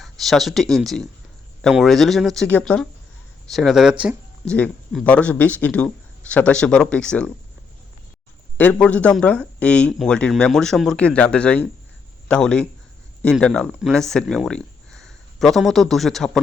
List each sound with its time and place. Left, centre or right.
0.0 s speech: centre
8.5 s speech: centre